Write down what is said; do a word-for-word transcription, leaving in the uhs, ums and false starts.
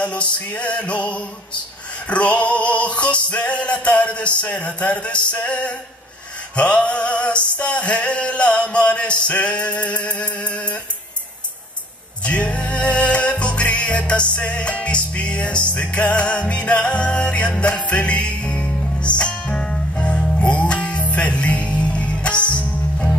Los cielos rojos del atardecer, atardecer, hasta el amanecer. Llevo grietas en mis pies de caminar y andar feliz, muy feliz.